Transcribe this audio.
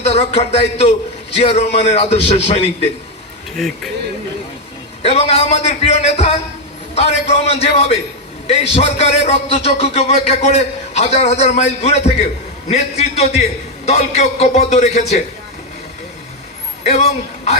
রক্ষার দায়িত্ব জিয়াউর রহমানের আদর্শের সৈনিকদের। ঠিক। এবং আমাদের প্রিয় নেতা তারেক রহমান যেভাবে এই সরকারের রক্তচক্ষুকে উপেক্ষা করে হাজার হাজার মাইল দূরে থেকে নেতৃত্ব দিয়ে দলকে ঐক্যবদ্ধ রেখেছে এবং।